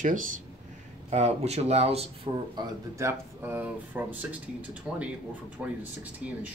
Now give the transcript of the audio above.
Which allows for the depth of from 16 to 20 or from 20 to 16 in.